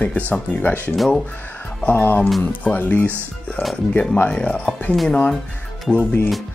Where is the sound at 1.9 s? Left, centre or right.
Left.